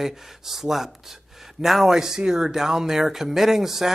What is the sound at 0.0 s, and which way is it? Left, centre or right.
Speech, centre.